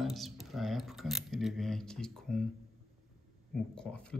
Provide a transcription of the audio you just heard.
Para a época, ele vem aqui com o cofre.